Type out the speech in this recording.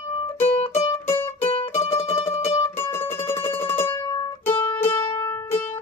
(no speech)